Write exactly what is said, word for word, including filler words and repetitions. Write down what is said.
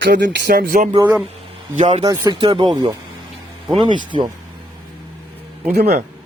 Kadın ki sen zombi oluyorum. Yerden sürekli ebe oluyor. Bunu mu istiyorsun? Bu değil mi?